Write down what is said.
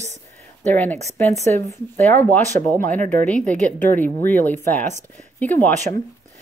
They're inexpensive. They are washable. Mine are dirty. They get dirty really fast. You can wash them.